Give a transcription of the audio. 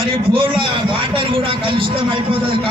మరి బోర్ల వాటర్ కూడా కలుషితం అయిపోతుంది.